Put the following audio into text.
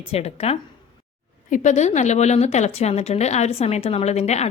വേവിച്ചെടുക്കാം. ഇപ്പോൾ ഇത് നല്ലപോലെ ഒന്ന് തിളച്ച് വന്നിട്ടുണ്ട്. ആ ഒരു സമയത്ത് നമ്മളിതിന്റെ